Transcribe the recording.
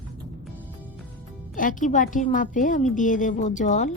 একই বাটির মাপে আমি দিয়ে দেব জল।